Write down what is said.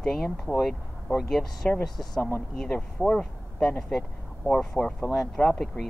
Stay employed or give service to someone either for benefit or for philanthropic reasons.